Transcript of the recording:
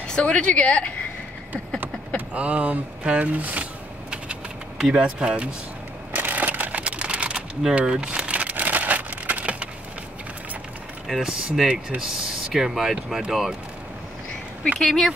So what did you get? Pens. The best pens. Nerds. And a snake to scare my dog. We came here.